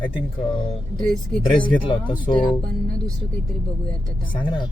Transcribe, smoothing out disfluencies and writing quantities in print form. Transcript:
I think dress. Dress घेतला होता, तर आपण ना दुसरं काहीतरी बघूयात आता. सांग ना.